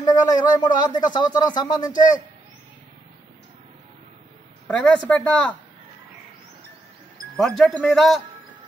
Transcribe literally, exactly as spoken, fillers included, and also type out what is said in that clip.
రెండు వేల ఇరవై మూడు ఆర్థిక సంవత్సరం సంబంధించి ప్రవేశపెట్టిన బడ్జెట్ మీద.